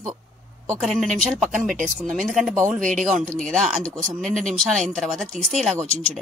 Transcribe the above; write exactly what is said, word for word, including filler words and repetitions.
ఒక రెండు నిమిషాలు పక్కన పెట్టేసుకుందాం, ఎందుకంటే బౌల్ వేడిగా ఉంటుంది కదా, అందుకోసం. రెండు నిమిషాలు అయిన తర్వాత తీస్తే ఇలాగ వచ్చింది చూడండి.